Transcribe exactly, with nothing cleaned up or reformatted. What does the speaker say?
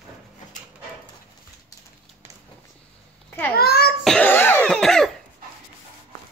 Okay.